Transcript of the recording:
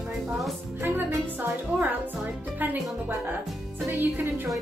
Mobiles, hang them inside or outside depending on the weather, so that you can enjoy